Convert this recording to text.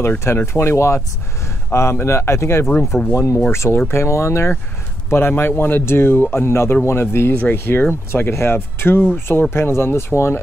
Another 10 or 20 watts. And I think I have room for one more solar panel on there, but I might want to do another one of these right here. So I could have two solar panels on this one.